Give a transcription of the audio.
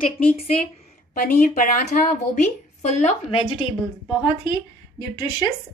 Technique से पनीर पराठा, वो भी full of vegetables, बहुत ही न्यूट्रिशियस।